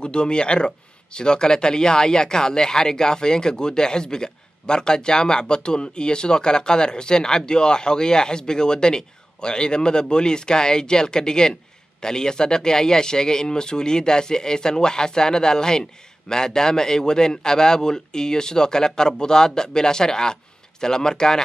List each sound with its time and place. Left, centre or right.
0.0 s speech: left